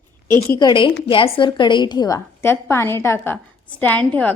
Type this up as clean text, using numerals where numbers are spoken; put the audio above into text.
एकीकडे गॅसवर कढई ठेवा, त्यात पाणी टाका, स्टँड ठेवा.